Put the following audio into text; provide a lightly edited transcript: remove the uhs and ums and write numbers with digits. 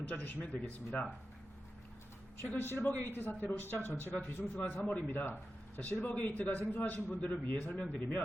문자 주시면 되겠습니다. 최근 실버게이트 사태로 시장 전체가 뒤숭숭한 3월입니다. 자, 실버게이트가 생소하신 분들을 위해 설명드리면